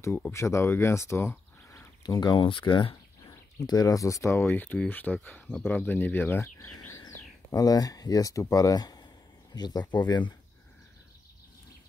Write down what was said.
Tu obsiadały gęsto tą gałązkę. No teraz zostało ich tu już tak naprawdę niewiele, ale jest tu parę, że tak powiem,